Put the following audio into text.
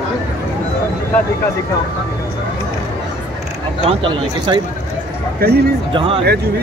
दिखा दिखा दिखा। अब कहाँ चलना है? किस साइड? कहीं भी, जहाँ।